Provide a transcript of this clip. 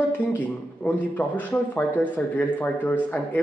You're thinking only professional fighters are real fighters and